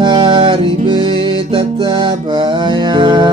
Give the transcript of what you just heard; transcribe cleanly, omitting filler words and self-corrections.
Hari beta tabayang.